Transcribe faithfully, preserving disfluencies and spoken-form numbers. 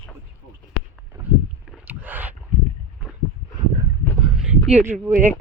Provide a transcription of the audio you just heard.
Już wujek.